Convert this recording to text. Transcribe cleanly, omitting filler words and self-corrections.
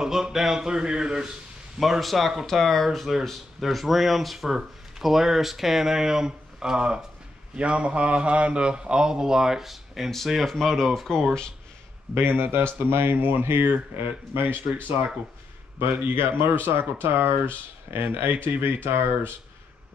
Look down through here, there's motorcycle tires, there's rims for Polaris, Can-Am, Yamaha, Honda, all the lights, and CFMoto, of course, being that that's the main one here at Main Street Cycle. But you got motorcycle tires and ATV tires.